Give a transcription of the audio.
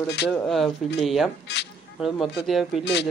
കൊടുത്ത് ഫില്ല് ചെയ്യാം. നമ്മൾ മൊത്തത്തിൽ ഫില്ല് ചെയ്തിട്ട്.